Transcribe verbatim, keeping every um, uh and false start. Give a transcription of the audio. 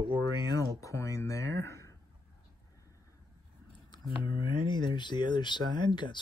Oriental coin there. Alrighty, there's the other side. Got